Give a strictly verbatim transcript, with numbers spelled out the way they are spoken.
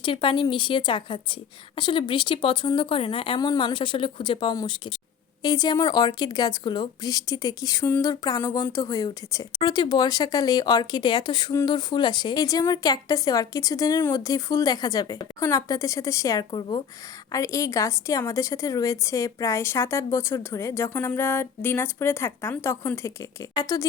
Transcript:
বৃষ্টির পানি মিশিয়ে চা খাচ্ছি। আসলে বৃষ্টি পছন্দ করে না এমন মানুষ আসলে খুঁজে পাওয়া মুশকিল। এই যে আমার অর্কিড গাছগুলো বৃষ্টিতে কি সুন্দর প্রাণবন্ত হয়ে উঠেছে। প্রতি বর্ষাকালে অর্কিডে এত সুন্দর ফুল আসে। এই যে আমার ক্যাকটাসে আর কিছুদিনের মধ্যেই ফুল দেখা যাবে, এখন আপনাদের সাথে শেয়ার করব। আর এই গাছটি আমাদের সাথে রয়েছে প্রায় সাত আট বছর ধরে, যখন আমরা দিনাজপুরে থাকতাম তখন থেকে। এতদিন।